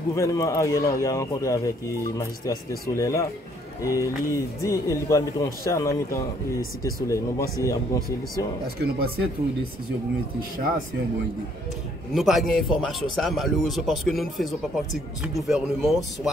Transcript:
Gouvènman Ariel Henry a rankontre avèk majistra Site Solèy la, e li di li pral mete yon cha nan mitan Site Solèy. Nou panse ap gen yon solisyon? Èske nou panse tou desizyon pou mete cha se yon bon ide? Nou pa gen enfòmasyon sa, malerezman, paske nous ne faisons pas partie du gouvernement, swa.